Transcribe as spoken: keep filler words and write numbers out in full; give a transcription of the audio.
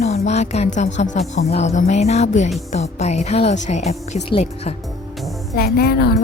นอนว่าการจำคำศัพท์ของเราจะไม่น่าเบื่ออีกต่อไป ถ้าเราใช้แอป Quizlet ค่ะ และแน่นอน